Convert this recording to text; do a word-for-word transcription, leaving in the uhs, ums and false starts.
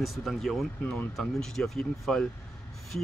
Findest du dann hier unten und dann wünsche ich dir auf jeden Fall viel